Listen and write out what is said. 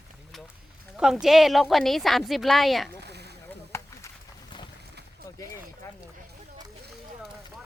ของเจ๊ลกกว่านี้30ไร่อ่ะ ของเจ๊เองข้างงู